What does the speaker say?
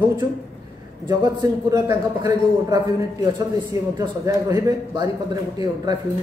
ହେଉଛୁ। ଜଗତସିଂହପୁରରେ ତାଙ୍କ ପାଖରେ ଯେଉଁ ଓଡ୍ରାଫ୍ ୟୁନିଟ୍ଟି ଅଛନ୍ତି, ସିଏ ମଧ୍ୟ ସଜାଗ ରହିବେ। ବାରିପଦାରେ ଗୋଟିଏ ଓଡ୍ରାଫ୍ ୟୁନିଟ୍।